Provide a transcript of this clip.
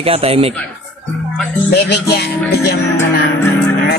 Ka, tahimik. Bibigyan mo na.